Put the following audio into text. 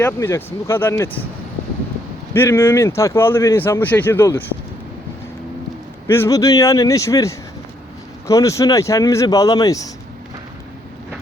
Yapmayacaksın. Bu kadar net. Bir mümin, takvalı bir insan bu şekilde olur. Biz bu dünyanın hiçbir konusuna kendimizi bağlamayız.